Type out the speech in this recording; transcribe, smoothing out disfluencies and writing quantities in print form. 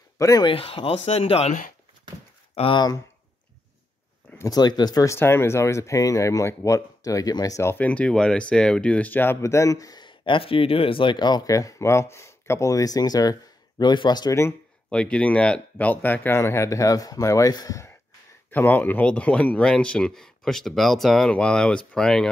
But anyway, all said and done, it's like the first time is always a pain. I'm like, what did I get myself into? Why did I say I would do this job? But then after you do it, it's like, oh, okay, well, a couple of these things are really frustrating. Like getting that belt back on. I had to have my wife come out and hold the one wrench and push the belt on while I was prying.